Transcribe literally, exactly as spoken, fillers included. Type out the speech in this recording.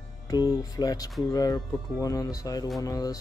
Two flat screwdriver, put one on the side, one on the other.